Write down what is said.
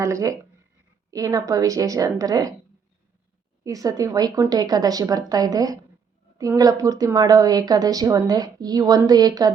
ಚಾನಲ್ಗೆ. ಏನಪ್ಪ ವಿಶೇಷ ಅಂದರೆ, ಈ ಸತಿ ವೈಕುಂಠ ಏಕಾದಶಿ ಬರ್ತಾ ಇದೆ. ತಿಂಗಳ ಪೂರ್ತಿ ಮಾಡೋ ಏಕಾದಶಿ ಒಂದೇ. ಈ ಒಂದು.